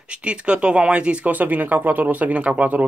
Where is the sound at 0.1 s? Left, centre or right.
Centre.